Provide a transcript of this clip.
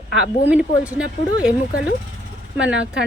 ఆ భూమిని పోల్చినప్పుడు ఎముకలు మన.